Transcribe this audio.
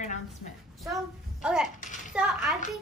Announcement. So, okay. So I think.